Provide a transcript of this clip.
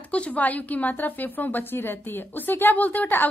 कुछ वायु की मात्रा फेफड़ों में बची रहती है, उसे क्या बोलते हैं बेटा?